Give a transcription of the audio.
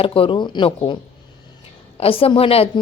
करू नको. असं म्हणत.